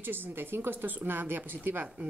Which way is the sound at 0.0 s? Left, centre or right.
Right.